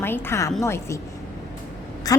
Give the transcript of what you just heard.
ไหมถามหน่อยสิ